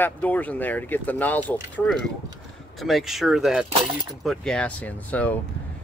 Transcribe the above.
Trap doors in there to get the nozzle through to make sure that you can put gas in. So